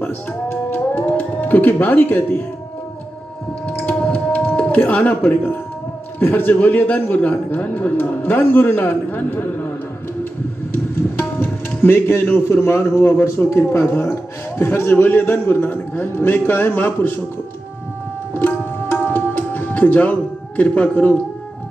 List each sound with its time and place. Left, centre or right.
0.5 s music: left
1.0 s speech: left
3.6 s typing: centre
6.1 s a man's voice: left
11.4 s speech: left
13.5 s speech: left
14.6 s a man's voice: left
18.3 s tabla: left